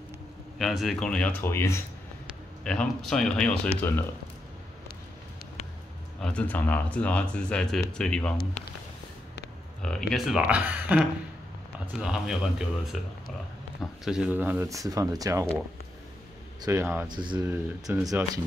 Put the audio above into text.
原来是工人要抽烟，哎，他们算有很有水准了。啊，正常的啊，至少他是在这个地方，应该是吧？啊，至少他没有乱丢垃圾了。好了，啊，这些都是他的吃饭的家伙，所以啊，这是真的是要请。